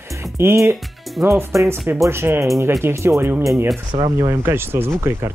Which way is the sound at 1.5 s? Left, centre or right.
Right.